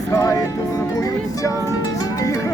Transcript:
Хай турбуються.